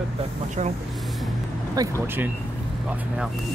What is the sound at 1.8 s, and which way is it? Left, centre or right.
Speech, centre.